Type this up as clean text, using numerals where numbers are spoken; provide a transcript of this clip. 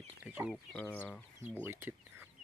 អាយុ1ជិត។